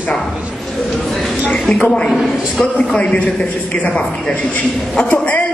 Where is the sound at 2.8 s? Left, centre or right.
Left.